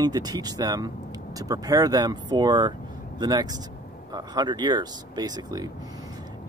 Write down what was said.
Need to teach them to prepare them for the next 100 years, basically.